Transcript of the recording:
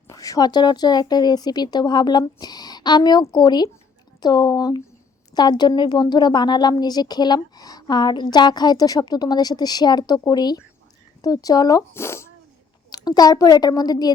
সচরাচর একটা রেসিপি, তো ভাবলাম আমিও করি। তো তার জন্যই বন্ধুরা বানালাম, নিজে খেলাম। আর যা খাই তো সব তো তোমাদের সাথে শেয়ার তো করি। তো চলো, তারপর এটার মধ্যে দিয়ে।